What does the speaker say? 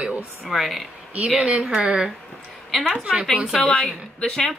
Oils. Right. Even in her. And that's my thing. So like the shampoo.